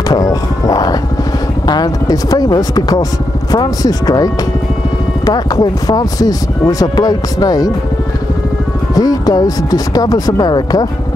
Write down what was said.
Pearl. Wow. And it's famous because Francis Drake, back when Francis was a bloke's name, he goes and discovers America.